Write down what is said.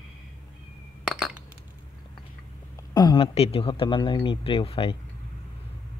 มันติดอยู่ครับแต่มันไม่มีเปลวไฟ